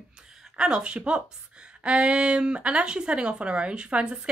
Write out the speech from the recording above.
And off she pops. And as she's heading off on her own, she finds a